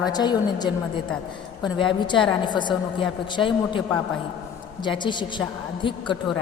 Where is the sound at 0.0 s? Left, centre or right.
Centre.